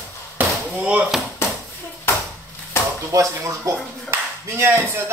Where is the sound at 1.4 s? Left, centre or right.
Left.